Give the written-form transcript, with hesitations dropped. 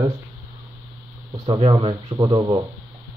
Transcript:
Ustawiamy przykładowo.